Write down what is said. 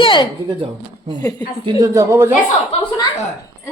ওদিকে যাও। তিনজন যাও বাবা, যাও। এসো বাবু শোনা।